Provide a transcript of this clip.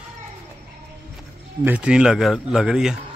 बेहतरीन लग रही है।